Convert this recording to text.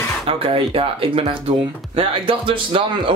Oké, ja, ik ben echt dom. Ja, ik dacht dus dan